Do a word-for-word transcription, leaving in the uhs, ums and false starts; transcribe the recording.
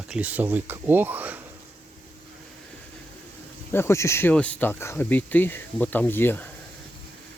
Лісовик Ох. Я хочу ще ось так обійти, бо там є.